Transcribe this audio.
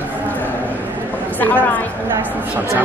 Is that all right? Nice and Fantastic.